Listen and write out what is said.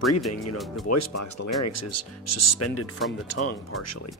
Breathing, the voice box, the larynx is suspended from the tongue partially.